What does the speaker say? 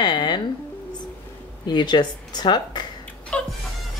And you just tuck.